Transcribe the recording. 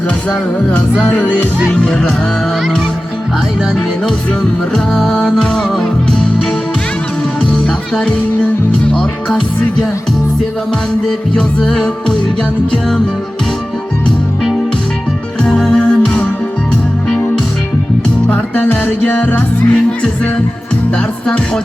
G'azal, g'azal eding, Ra'no. Aynan men o'zim, Ra'no. Daftaringni orqasiga sevaman deb yozib qo'ygan kim? Ra'no. Partalarga rasming chizib, darsdan.